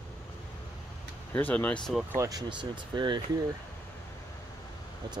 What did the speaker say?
Here's a nice little collection of Sansevieria here. That's a